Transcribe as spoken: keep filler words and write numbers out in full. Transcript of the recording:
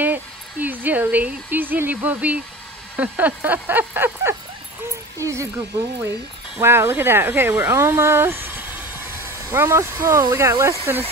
You silly, you silly Bobby. You're a good boy. Wow, look at that. Okay, we're almost, we're almost full. We got less than a